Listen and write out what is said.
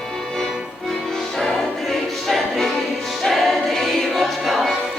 Щедрик, щедрик, щедрівочка.